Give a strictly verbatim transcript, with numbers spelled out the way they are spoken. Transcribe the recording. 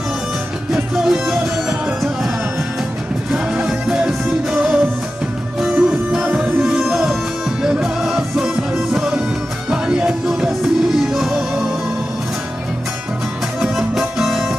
Que estoy con el hacha, campesinos, Gustavo herido, de brazos al sol, pariendo un vecino.